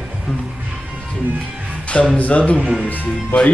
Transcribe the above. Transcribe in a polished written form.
Там не задумывайся, и бои.